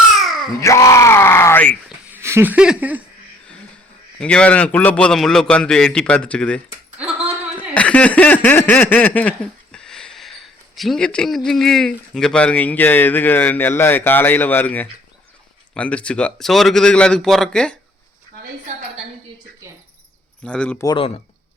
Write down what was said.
யாய்! இங்கே பாருங்க, குள்ள போதும் உள்ள உட்காந்துட்டு எட்டி பார்த்துட்டு இருக்குது. சிங்கு சிங்கு சிங்கு. இங்கே பாருங்க, இங்கே எதுக்கு எல்லாம் காலையில் பாருங்க வந்துருச்சுக்கோ. சோறு இருக்குதுங்களா அதுக்கு போடுறக்கு? பழைய சாப்பாடு தண்ணி ஊற்றி வச்சிருக்கேன். அதுக்கு போடணும்.